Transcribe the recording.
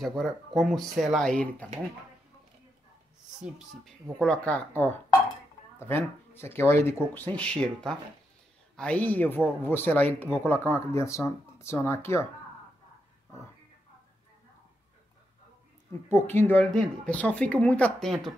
Agora, como selar ele, tá bom? Simples, simples. Eu vou colocar, ó, tá vendo? Isso aqui é óleo de coco sem cheiro, tá? Aí eu vou selar ele, vou colocar uma, adicionar aqui, ó. Um pouquinho de óleo de dendê. Pessoal, fica muito atento.